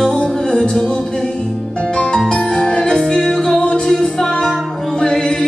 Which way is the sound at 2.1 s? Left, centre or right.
Centre.